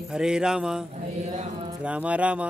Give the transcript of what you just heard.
Hare Rama Rama Rama.